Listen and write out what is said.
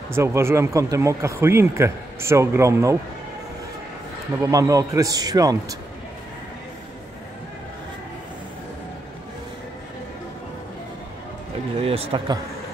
Zauważyłem kątem oka choinkę przeogromną, no bo mamy okres świąt. Także jest taka.